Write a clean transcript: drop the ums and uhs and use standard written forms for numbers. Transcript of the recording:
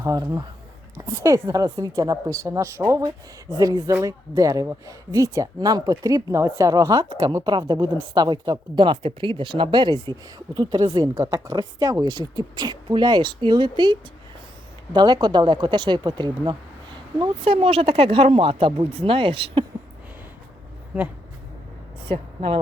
Гарно. Це зараз Вітя напише, на що ви зрізали дерево. Вітя, нам потрібна оця рогатка, ми, правда, будемо ставити так, до нас ти прийдеш на березі, отут резинка, так розтягуєш, і ти пш, пуляєш, і летить далеко-далеко, те, що й потрібно. Ну, це може така, як гармата будь, знаєш. Не. Все, навела.